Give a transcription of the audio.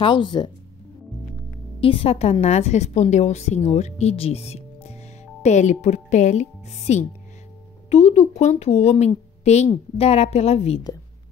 Causa? E Satanás respondeu ao Senhor e disse: Pele por pele, sim, tudo quanto o homem tem dará pela vida.